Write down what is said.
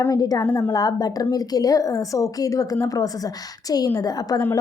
വേണ്ടിയിട്ടാണ് നമ്മൾ ആ ബട്ടർ മിൽക്കിൽ സോക്ക് ചെയ്ത് വെക്കുന്ന പ്രോസസ്സ് ചെയ്യുന്നത്. അപ്പോൾ നമ്മൾ.